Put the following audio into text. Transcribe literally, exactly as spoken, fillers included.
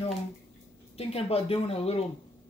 You know, I'm thinking about doing a little